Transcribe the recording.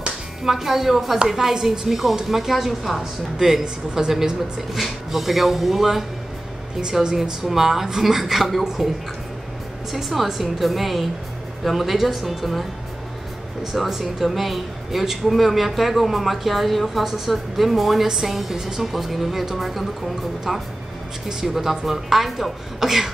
Que maquiagem eu vou fazer? Vai, gente, me conta, que maquiagem eu faço? Dane-se, vou fazer a mesma de sempre. Vou pegar o Hoola, pincelzinho de esfumar e vou marcar meu côncavo. Vocês são assim também? Já mudei de assunto, né? Vocês são assim também? Eu, tipo, meu, me apego a uma maquiagem e eu faço essa demônia sempre. Vocês estão conseguindo ver? Eu tô marcando côncavo, tá? Esqueci o que eu tava falando. Ah, então.